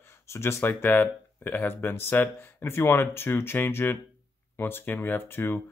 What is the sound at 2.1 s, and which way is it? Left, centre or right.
Speech, left.